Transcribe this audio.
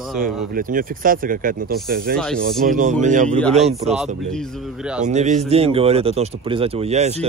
Все его, блядь. У него фиксация какая-то на том, что я женщина. Возможно, он в меня влюблен просто, блядь. Он мне весь день говорит о том, что полизать его яйца, что